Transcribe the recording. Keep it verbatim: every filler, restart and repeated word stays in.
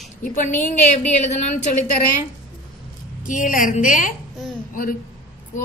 இப்போ நீங்க எப்படி எழுதணும்னு சொல்லித்தரேன். கீழே இருந்து ஒரு.